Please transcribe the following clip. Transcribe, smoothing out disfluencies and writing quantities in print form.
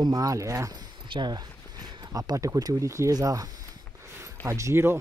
Male, eh. Cioè, a parte quel tipo di chiesa a giro.